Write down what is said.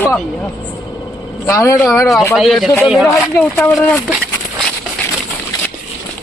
હેડો હેડો, આ બાજુ હેડો તમે. ઉતાવળ રાખજો.